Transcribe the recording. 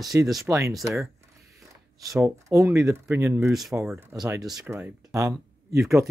See the splines there. So only the pinion moves forward as I described. You've got